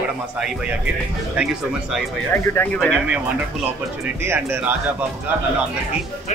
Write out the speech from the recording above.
కూడా మా Sai భయ్యాకి. Thank you so much Sai భయ్య. Thank you, thank you భయ్యా. Give me wonderful opportunity. And రాజాబాబుగా నన్ను అందరికీ.